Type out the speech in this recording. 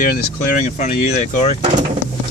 Here in this clearing in front of you there, Corey.